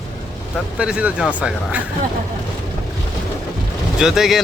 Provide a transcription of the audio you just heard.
ತತ್ತರಿಸಿದ ಜನಸಾಗರ ಜೊತೆಗೆ.